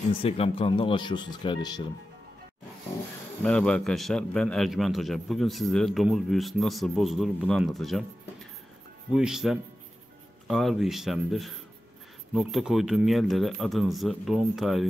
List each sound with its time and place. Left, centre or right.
0.1 s speech: left
3.4 s a man's voice: centre
9.1 s a man's voice: centre